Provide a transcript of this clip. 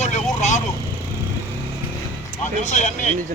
ఎవరు రారు, మాకు తెలుసు అన్నీ.